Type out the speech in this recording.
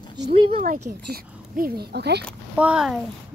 Just leave it like it. Just leave it, okay? Why?